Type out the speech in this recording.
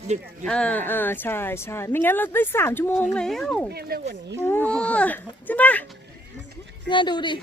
เออเออใช่ใช่ไม่งั้นเราได้3 ชั่วโมงแล้ว เร็วกว่านี้ โอ้ใช่ปะเนี่ยดูดิ